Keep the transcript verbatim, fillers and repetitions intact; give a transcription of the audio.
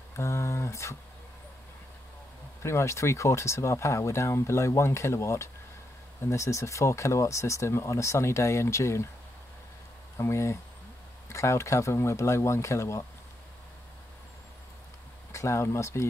Uh, th- pretty much three quarters of our power. We're down below one kilowatt, and this is a four kilowatt system on a sunny day in June. And we're cloud cover and we're below one kilowatt. Cloud must be